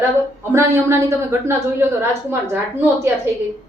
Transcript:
બરાબર? હમણાંની તમે ઘટના જોઈ લો તો રાજકુમાર જાટનો હત્યા થઈ ગઈ.